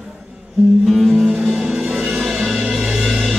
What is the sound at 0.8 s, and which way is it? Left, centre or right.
Music, centre.